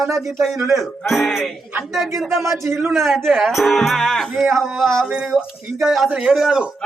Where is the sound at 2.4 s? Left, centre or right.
Right.